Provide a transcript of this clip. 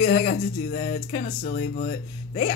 I got to do that. It's kind of silly, but they